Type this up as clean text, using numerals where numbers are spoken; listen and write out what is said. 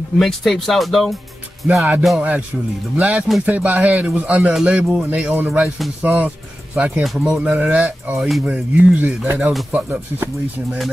Mixtapes out though? Nah, I don't actually. The last mixtape I had, it was under a label and they own the rights to the songs, so I can't promote none of that or even use it. That was a fucked up situation, man.